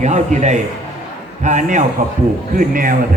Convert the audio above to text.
เฮาสิได้ค่าแนวกระปลูกขึ้นแนว